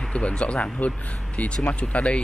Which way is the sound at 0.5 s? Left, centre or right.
Centre.